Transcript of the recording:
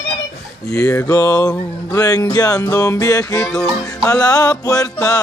Llegó rengueando un viejito a la puerta.